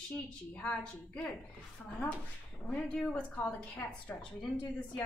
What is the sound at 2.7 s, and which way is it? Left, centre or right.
A woman's voice, centre.